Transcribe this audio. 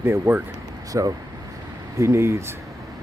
At work, so he needs.